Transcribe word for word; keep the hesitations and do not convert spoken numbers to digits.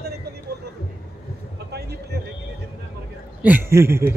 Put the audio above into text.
नहीं तो नहीं बोल रहा था, पता ही नहीं प्लेयर है कि नहीं, जिंदा है मर गया।